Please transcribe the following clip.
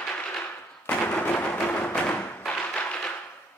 (no speech)